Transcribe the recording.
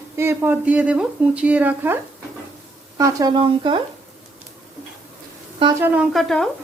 এরপর দিয়ে দেব কুচিয়ে রাখা কাঁচা লঙ্কা। কাঁচা লঙ্কাটাও